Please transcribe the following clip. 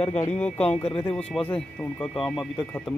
यार गाड़ी में वो काम कर रहे थे वो सुबह से, तो उनका काम अभी तक ख़त्म।